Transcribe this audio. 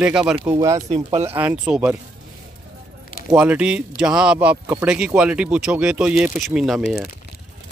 का वर्क हुआ है, simple and sober quality. जहां अब आप कपड़े की क्वालिटी पूछोगे तो ये पश्मीना में है।